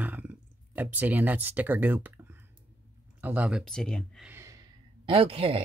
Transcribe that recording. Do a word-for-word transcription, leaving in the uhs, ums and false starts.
Um, obsidian, that's sticker goop. I love obsidian. Okay.